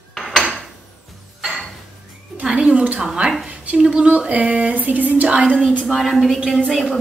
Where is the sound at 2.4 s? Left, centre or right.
Right.